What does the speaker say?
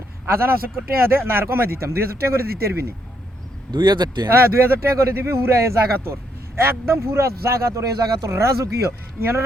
আজান আছে টাকা দে না, আর কমাই দিতাম, 2000 টাকা করে দিতে পারবি নি? 2000 টাকা? হ্যাঁ, 2000 টাকা করে দিবি, পুরা এ জায়গা তোর, একদম পুরা জায়গা তোর, এই জায়গা তোর রাজকীয়। ইয়ার।